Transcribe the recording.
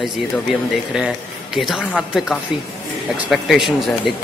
ये तो अभी हम देख रहे हैं केदारनाथ पे काफ़ी एक्सपेक्टेशंस है, देखते।